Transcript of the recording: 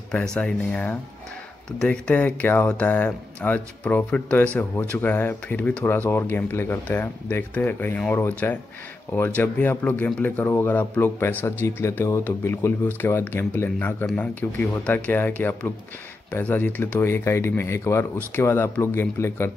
पैसा ही नहीं आया। तो देखते हैं क्या होता है। आज प्रॉफिट तो ऐसे हो चुका है, फिर भी थोड़ा सा और गेम प्ले करते हैं, देखते हैं कहीं और हो जाए। और जब भी आप लोग गेम प्ले करो, अगर आप लोग पैसा जीत लेते हो तो बिल्कुल भी उसके बाद गेम प्ले ना करना, क्योंकि होता क्या है कि आप लोग पैसा जीत लेते हो एक आईडी में एक बार, उसके बाद आप लोग गेम प्ले करते।